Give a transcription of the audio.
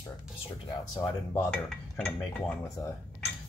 Stripped it out. So I didn't bother trying to make one with a